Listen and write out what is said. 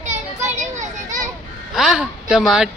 आह टमाटर।